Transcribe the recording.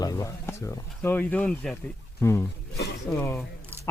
ಅಲ್ವಾ? ಸೊ ಇದು ಒಂದು ಜಾತಿ. ಸೊ.